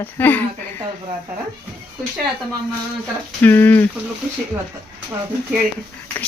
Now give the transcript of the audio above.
ಆ ಕಡೆ ಅವ್ರು ಬರತ್ತಾರ. ಖುಷಿ ಆಯ್ತಮ್ಮ ಅಂತಾರ. ಫುಲ್ ಖುಷಿ ಇವತ್ತು ಅದನ್ನ ಕೇಳಿ.